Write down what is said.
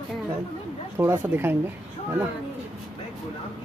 शायद थोड़ा सा दिखाएंगे, है ना।